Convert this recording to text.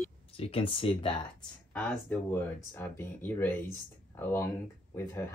So you can see that as the words are being erased along with her